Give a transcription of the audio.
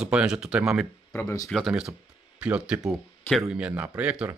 Powiem, że tutaj mamy problem z pilotem. Jest to pilot typu kieruj mnie na projektor.